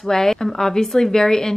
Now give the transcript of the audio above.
Way. I'm obviously very